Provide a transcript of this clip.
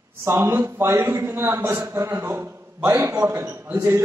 Some 5 കിട്ടുന്ന numbers എത്ര ഉണ്ടോ ബൈ ടോട്ടൽ. അത് ചെയ്ത്.